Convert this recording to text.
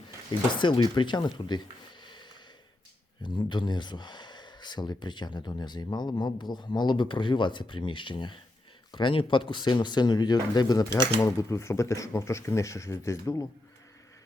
Якби силою притягне туди донизу, силою притягне донизу, і мало би прогріватися приміщення. В крайньому випадку сильно-сильно людей би напрягати, мало би тут зробити, щоб воно трошки нижче щось десь дуло.